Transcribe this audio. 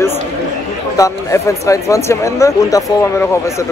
Dann F1 23 am Ende und davor waren wir noch auf Assetto.